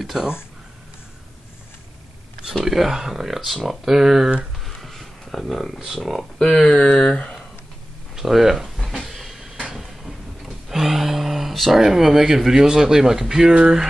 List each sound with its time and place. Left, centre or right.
0.1 s speech: centre
2.6 s speech: centre
4.6 s a sound: centre
5.9 s speech: centre
6.4 s speech: centre
6.7 s speech: left
8.2 s speech: centre
9.0 s vehicle: centre
9.8 s a sound: centre
11.8 s speech: centre